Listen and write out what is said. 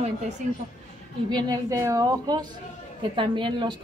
95. Y viene el de ojos, que también los